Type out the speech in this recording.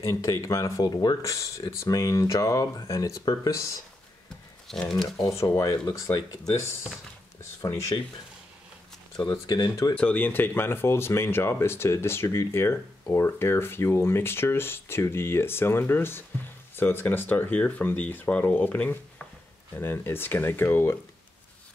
Intake manifold works, its main job and its purpose, and also why it looks like this funny shape. So let's get into it. So the intake manifold's main job is to distribute air or air-fuel mixtures to the cylinders. So it's going to start here from the throttle opening, and then it's going to go